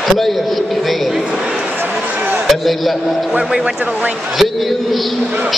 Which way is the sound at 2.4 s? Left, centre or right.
Centre.